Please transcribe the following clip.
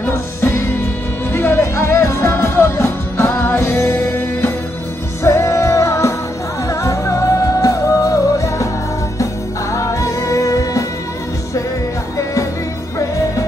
Sí. Dígale, a Él sea la gloria. A Él sea la gloria. A Él sea el imperio.